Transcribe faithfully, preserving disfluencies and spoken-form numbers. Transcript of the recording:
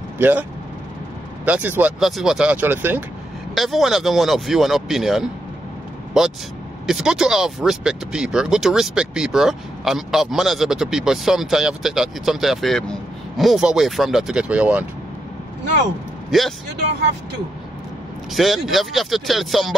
Yeah? That is what that is what I actually think. Everyone has their own view and opinion, but it's good to have respect to people, good to respect people and have manners about to people. Sometimes you have to take that, sometimes you have to move away from that to get what you want. No. Yes. You don't have to. Saying you have, you have to tell somebody.